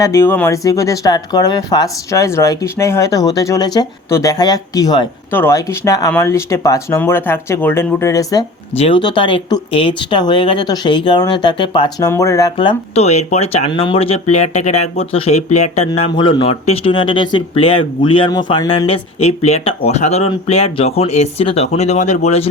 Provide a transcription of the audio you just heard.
Diego মরিসিওকে দিয়ে start করাবে। First choice রয় কৃষ্ণাই হয়তো হতে চলেছে, তো দেখা যাক কী হয়। তো রয় কৃষ্ণা আমার লিস্টে 5 নম্বরে থাকছে গোল্ডেন বুটের রেসে। যেহেতু তার একটু এজটা হয়ে গেছে, তো সেই কারণে তাকে 5 নম্বরে রাখলাম। তো এরপরে 4 নম্বরে যে প্লেয়ারটাকে রাখবো, তো সেই প্লেয়ারটার নাম হলো নর্থ ইস্ট ইউনাইটেড এফসির প্লেয়ার গুলিয়ার্মো ফার্নান্ডেস। এই প্লেয়ারটা অসাধারণ প্লেয়ার, যখন এসেছিলো তখনই তোমাদের বলেছিলাম।